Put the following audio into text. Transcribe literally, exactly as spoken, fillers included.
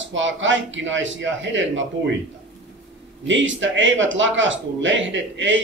Kasvaa kaikkinaisia hedelmäpuita. Niistä eivät lakastu lehdet, ei.